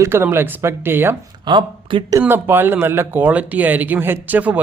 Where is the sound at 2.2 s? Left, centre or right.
Right.